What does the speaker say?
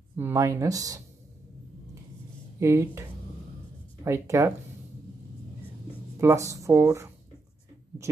minus 8 I cap plus 4 j.